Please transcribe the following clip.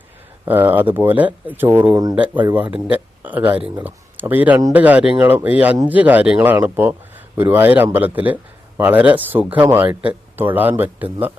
അതുപോലെ ചോറൂണിന്റെ വഴിപാടിന്റെ കാര്യങ്ങളും. അപ്പോൾ ഈ രണ്ട് കാര്യങ്ങളും, ഈ 5 കാര്യങ്ങളാണിപ്പോൾ ഗുരുവായൂർ അമ്പലത്തിൽ വളരെ സുഖമായിട്ട് തൊഴാൻ പറ്റുന്ന.